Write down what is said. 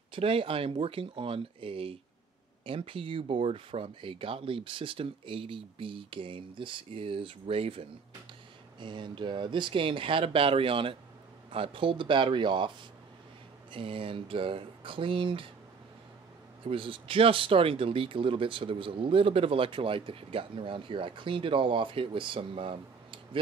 Today I am working on a MPU board from a Gottlieb System 80B game. This is Raven. And this game had a battery on it. I pulled the battery off and cleaned. It was just starting to leak a little bit, so there was a little bit of electrolyte that had gotten around here. I cleaned it all off, hit it with some